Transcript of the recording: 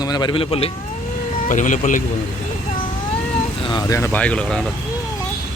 നമ്മുടെ പരുമലപ്പള്ളിക്ക് പോകുന്നത്. ആ, അതാണ് ബാഗുകൾ കട കണ്ടോ.